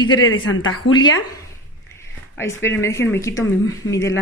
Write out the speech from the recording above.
Tigre de Santa Julia. Ay, espérenme, déjenme quito mi.